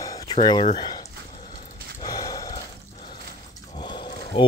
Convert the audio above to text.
Trailer.